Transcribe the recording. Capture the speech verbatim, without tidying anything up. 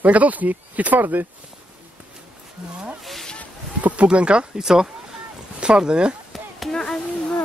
Lenka, dotknij, taki twardy. No. Puk, puk, Lenka i co? Twardy, nie? No, ale.